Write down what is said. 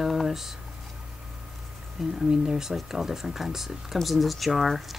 And, I mean, there's like all different kinds. It comes in this jar.